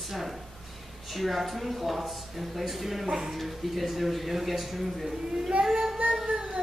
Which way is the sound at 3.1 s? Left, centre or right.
Centre.